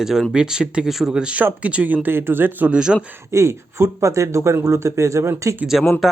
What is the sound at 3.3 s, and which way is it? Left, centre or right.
Speech, right.